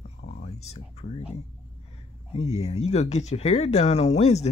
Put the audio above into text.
Oh, he's so pretty. Yeah, you go get your hair done on Wednesday.